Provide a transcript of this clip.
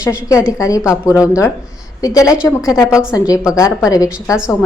प्रशासकीय अधिकारी बापू रौंदळ, विद्यालयाचे मुख्याध्यापक संजय पगार, पर्यवेक्षका सौ.